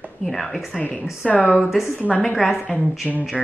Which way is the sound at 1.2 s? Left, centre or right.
Centre.